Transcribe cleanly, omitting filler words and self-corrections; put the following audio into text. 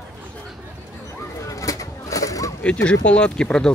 Эти же палатки продавцы.